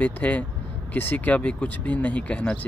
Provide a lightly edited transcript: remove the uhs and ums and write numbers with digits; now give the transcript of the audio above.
थे, किसी का भी कुछ भी नहीं कहना चाहिए।